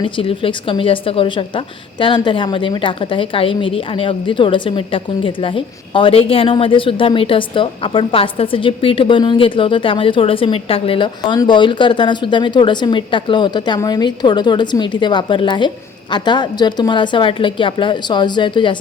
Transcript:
आणि chilli flakes कमी जास्त करू शकता. त्यानंतर ह्यामध्ये मी टाकत आहे काळी मिरी आणि अगदी थोडंसं मीठ टाकून घेतलं आहे. ऑरेगॅनोमध्ये सुद्धा मीठ असतं. आपण पास्ताचं जे पीठ बनवून घेतलं होतं त्यामध्ये थोडंसं मीठ टाकलेलं. कॉर्न बॉईल करताना सुद्धा मी थोडंसं मीठ टाकलं होतं, त्यामुळे मी थोडं थोडंच मीठ इथे वापरलं आहे. आता जर तुम्हाला असं वाटलं की आपला सॉस जो आहे तो जास्त